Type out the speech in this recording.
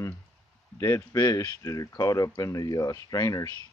Dead fish that are caught up in the strainers.